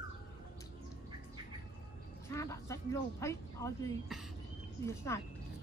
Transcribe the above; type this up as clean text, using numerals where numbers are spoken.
ឆាដាក់សាច់លោកអីឲ្យវាសាច់។